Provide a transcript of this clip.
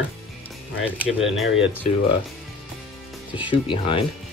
All right, give it an area to shoot behind.